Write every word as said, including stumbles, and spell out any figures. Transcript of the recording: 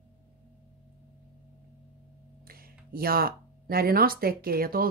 Ja näiden asteekkien ja